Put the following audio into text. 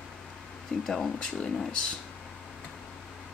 I think that one looks really nice.